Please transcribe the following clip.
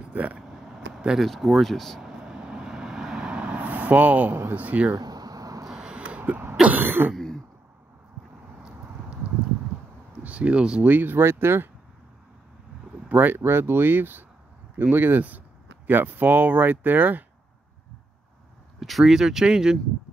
That is gorgeous. Fall is here. You see those leaves right there? Bright red leaves. And look at this. You got fall right there. The trees are changing.